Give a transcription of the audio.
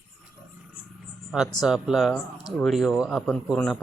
आजचा आपला व्हिडिओ आपण पूर्ण.